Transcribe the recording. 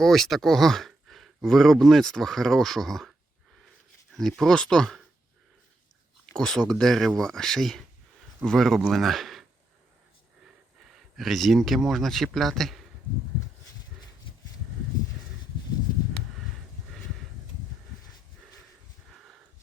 Ось такого виробництва хорошого. Не просто кусок дерева, а ще й вироблена. Резинки можна чіпляти.